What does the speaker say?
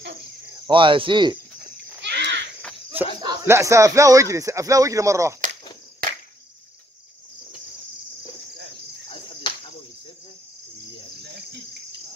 اوعى يا ياسين. لا سقف لها واجري، سقف لها واجري مرة واحدة. عايز حد يسحبها ويسيبها.